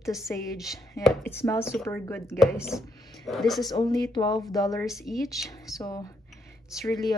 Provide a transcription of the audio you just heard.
Sage. Yeah, it smells super good, guys. This is only $12 each, so it's really a